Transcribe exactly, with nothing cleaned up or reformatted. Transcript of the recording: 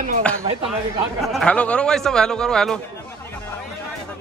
Hello करो भाई सब, हेलो करो, हेलो।